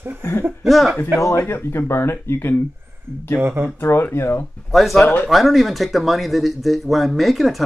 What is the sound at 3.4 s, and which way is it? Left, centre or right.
Speech, right.